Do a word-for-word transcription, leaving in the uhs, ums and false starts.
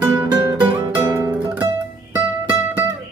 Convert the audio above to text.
(no speech)